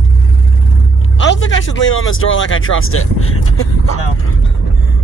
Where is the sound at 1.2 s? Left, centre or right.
Centre.